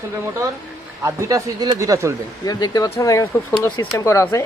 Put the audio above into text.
চলবে মোটর, আর দুইটা সুইচ দিলে দুইটা চলবে। দেখতে পাচ্ছেন এখানে খুব সুন্দর সিস্টেম করা আছে।